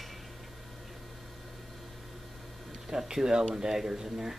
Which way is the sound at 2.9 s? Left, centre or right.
Centre.